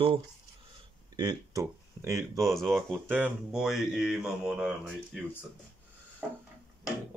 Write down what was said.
Tu i tu. I dolaze ovako u tan boji i imamo naravno i u crno.